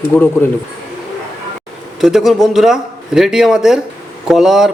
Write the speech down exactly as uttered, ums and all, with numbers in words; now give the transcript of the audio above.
গুঁড়ো করে নেব। তো দেখুন বন্ধুরা, রেডি আমাদের কলার।